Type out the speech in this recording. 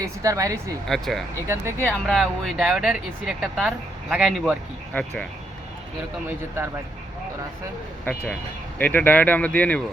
AC তার বাইরেছে। আচ্ছা। এখান থেকে আমরা ওই ডায়োডের এসির একটা তার লাগাই নিব আর কি। আচ্ছা। এরকম এই যে তার বাইরে করা আছে। আচ্ছা, এটা ডায়োডে আমরা দিয়ে নেব।